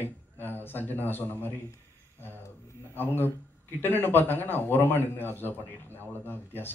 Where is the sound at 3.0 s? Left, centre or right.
Left.